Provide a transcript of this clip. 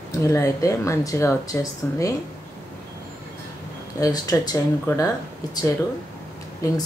ఇలా అయితే మంచిగా వచ్చేస్తుంది. ఎక్స్ట్రా చైన్ కూడా ఇచ్చారు. లింక్స్.